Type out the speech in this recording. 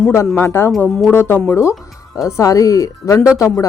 అనమాట, మూడో తమ్ముడు, సారీ రెండో తమ్ముడు.